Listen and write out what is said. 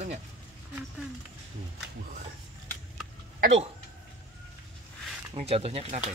Nggak? Kelihatan. Aduh. Ini jatuhnya kenapa ya?